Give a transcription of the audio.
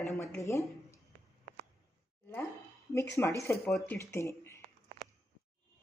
ಮೊದಲಿಗೆ ಎಲ್ಲ ಮಿಕ್ಸ್ ಮಾಡಿ ಸ್ವಲ್ಪ ಹೊತ್ತಿಡ್ತೀನಿ.